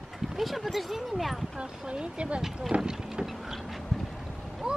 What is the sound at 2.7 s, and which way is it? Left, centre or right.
Vehicle, right.